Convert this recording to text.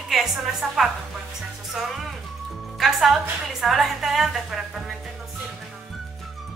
Que eso no es zapatos, pues, o sea, esos son calzados que utilizaba la gente de antes, pero actualmente no sirven, no.